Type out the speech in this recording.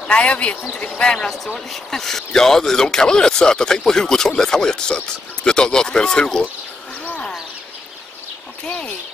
Nej, jag vet inte. Det är Värmlandstroll. Ja, de kan vara rätt söta. Tänk på Hugo-trollet, han var jättesöt. Du vet, dataspelets Hugo. Aha. Okej.